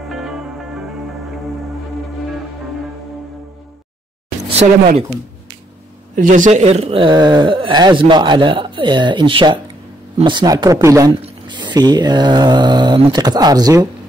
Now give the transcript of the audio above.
السلام عليكم. الجزائر عازمة على إنشاء مصنع البروبيلان في منطقة أرزيو.